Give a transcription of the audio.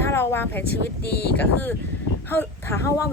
ถ้าเราวางแผนชีวิตดีก็คือ ถ้าเราวาง